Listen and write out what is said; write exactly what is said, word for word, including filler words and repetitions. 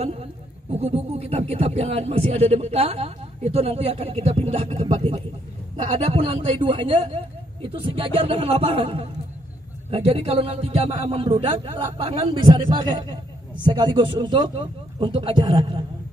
Buku-buku, kitab-kitab yang masih ada di Mekah itu nanti akan kita pindah ke tempat ini. Nah, adapun lantai duanya itu sejajar dengan lapangan. Nah, jadi kalau nanti jamaah membludak, lapangan bisa dipakai sekaligus untuk untuk acara.